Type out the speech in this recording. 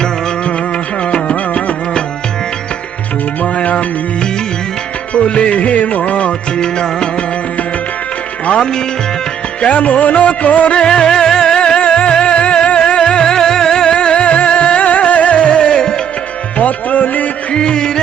তোমায় আমি হলে মচেনা। আমি কেমন করে পত্র লিখি।